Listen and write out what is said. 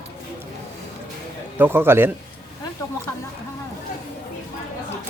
ตกเขาก็เล่น ตกหัวค่ำแล้ว